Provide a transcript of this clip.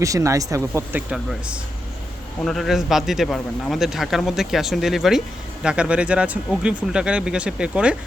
বেশি নাইস থাকবে প্রত্যেকটা ড্রেস, কোনোটা ড্রেস বাদ দিতে পারবেন না। আমাদের ঢাকার মধ্যে cash on delivery, ঢাকার বাইরে যারা আছেন অগ্রিম ফুল টাকা বিকাশে পে করে।